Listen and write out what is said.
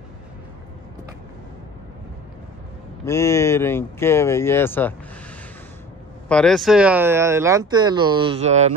Miren qué belleza. Parece adelante de los